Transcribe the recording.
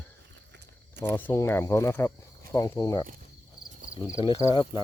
พอส่งน้ำเขานะครับคลองส่งน้ำลุ้นกันเลยครับ